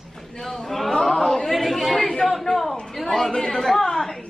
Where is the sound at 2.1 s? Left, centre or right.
Centre.